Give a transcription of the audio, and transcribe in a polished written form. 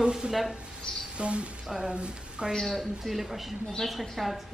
Hoofdtoilet, dan kan je natuurlijk als je zeg maar op wedstrijd gaat.